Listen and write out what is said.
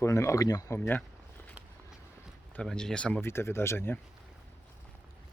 Wspólnym ogniu u mnie. To będzie niesamowite wydarzenie.